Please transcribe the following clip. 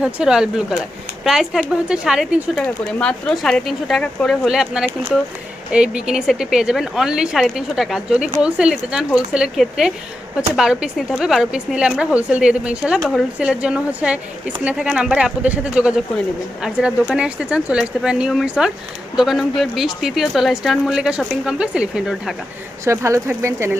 হচ্ছে royal blue colour. Price থাকবে হচ্ছে 350 টাকা করে, মাত্র 350 টাকা করে হলে আপনারা কিন্তু এই বিকিনি সেটটি পেয়ে যাবেন অনলি 350 টাকা। যদি হোলসেল নিতে চান, হোলসেলের ক্ষেত্রে হচ্ছে 12 পিস নিতে হবে। 12 পিস নিলে আমরা হোলসেল দিয়ে দেবো ইনশাল্লাহ। বা হোলসেলের জন্য হচ্ছে স্ক্রিনে থাকা নাম্বারে আপুদের সাথে যোগাযোগ করে নেবেন। আর যারা দোকানে আসতে চান চলে আসতে পারেন নিউ মির সল্ট, দোকান নং 2-20, তৃতীয় তলা, Eastern Mallika shopping complex, Elephant Road, Dhaka. সবাই ভালো থাকবেন। চ্যানেল।